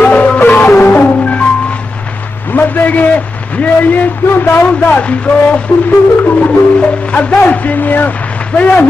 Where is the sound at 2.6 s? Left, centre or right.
Left.